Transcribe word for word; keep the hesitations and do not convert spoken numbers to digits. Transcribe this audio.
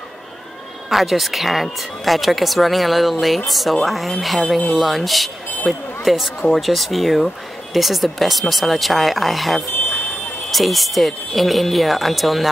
I just can't. Patrick is running a little late, so I am having lunch with this gorgeous view. This is the best masala chai I have tasted in India until now.